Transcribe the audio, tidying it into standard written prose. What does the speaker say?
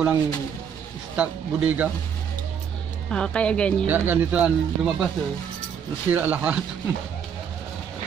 Ng stock bodega. Ah, kaya ganyan. Kaya ganito ang lumabas eh. Nasira lahat.